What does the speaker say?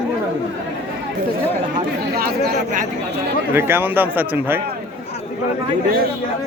এটা কেমন দাম চাচ্ছেন ভাই?